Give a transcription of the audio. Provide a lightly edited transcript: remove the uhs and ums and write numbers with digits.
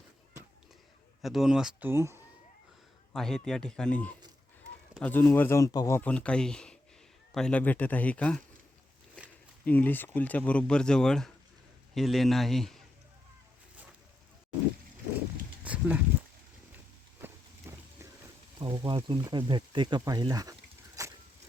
या दोन वस्तू आहेत या ठिकाणी. अजून वर जाऊन पाहू आपण, काही पाहायला भेटत आहे का. इंग्लिश स्कूलच्या बरोबर जवळ हे लेणं आहे. चला पाहू अजून काय भेटते का पाहायला.